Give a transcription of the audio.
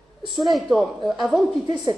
Cela étant, avant de quitter cette